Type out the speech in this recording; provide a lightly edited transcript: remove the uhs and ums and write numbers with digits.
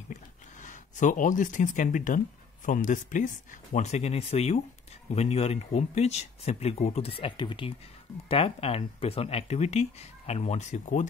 So all these things can be done from this place. Once again, I show you, when you are in home page, simply go to this activity tab and press on activity, and once you go